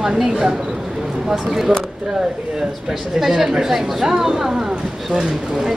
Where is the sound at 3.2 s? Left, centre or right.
Centre.